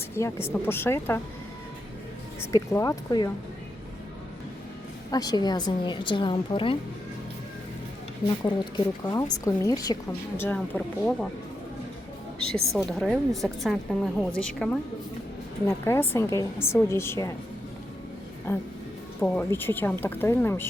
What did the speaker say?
Якісно пошита, з підкладкою. А ще в'язані джемпери на короткий рукав з комірчиком, джемпер поло 600 гривень з акцентними гудзичками. М'якесенький, судячи по відчуттям тактильним.